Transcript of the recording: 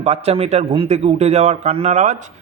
বাচ্চা মেয়েটার ঘুম থেকে উঠে যাওয়ার কান্নার আওয়াজ।